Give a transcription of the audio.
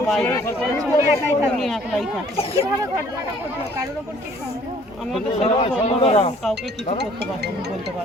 উনি একলাই থাকে। কিভাবে ঘটনাটা ঘটলো? কারোর ওপর কি সন্দেহ? আমাদের সেরকম কাউকে কিছু করতে পারবো না, বলতে পারবো।